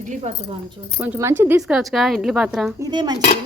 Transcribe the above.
ఇడ్లీ పాత్ర బాగుంది చూడు. కొంచెం మంచిది తీసుకురావచ్చుగా ఇడ్లీ పాత్ర. ఇదే మంచిది.